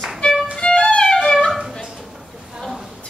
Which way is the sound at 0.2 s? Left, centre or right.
Left.